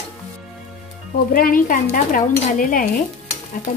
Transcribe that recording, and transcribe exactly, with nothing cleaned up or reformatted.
खोबरं आणि कांदा ब्राऊन झालेला आहे. आता.